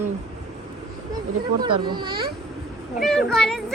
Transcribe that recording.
এটা পড়তে পারবো।